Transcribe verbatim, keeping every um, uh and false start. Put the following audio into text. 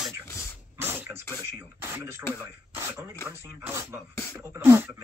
Adventure. Muscles can split a shield and even destroy life, but only the unseen power of love can open the hearts of men.